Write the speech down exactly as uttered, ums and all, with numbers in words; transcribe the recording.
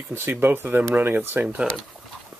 You can see both of them running at the same time.